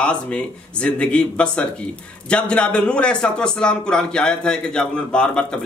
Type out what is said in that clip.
में ज़िंदगी बसर की। जब जनाब नूह अलैहिस्सलाम, कुरान की आयत है कि जब उन्होंने बार बार।